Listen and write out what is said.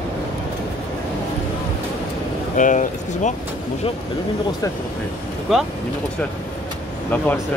Excusez-moi, bonjour, le numéro 7, s'il vous plaît. De quoi? Numéro 7. La voie 7.